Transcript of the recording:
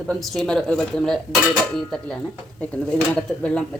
ഇപ്പം സ്റ്റീമർ അതുപോലത്തെ നമ്മുടെ ഈ തട്ടിലാണ് വെക്കുന്നത്. ഇതിനകത്ത് വെള്ളം.